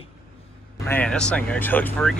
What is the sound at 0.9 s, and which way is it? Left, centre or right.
Speech, centre.